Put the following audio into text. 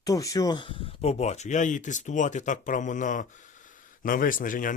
То все побачу. Я її тестувати так прямо на виснаження.